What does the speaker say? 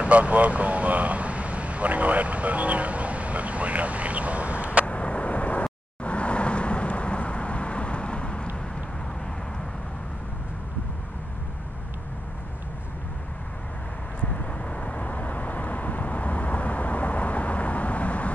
Buck Local, you want to go ahead with those two, we'll get those pointed out for you as well.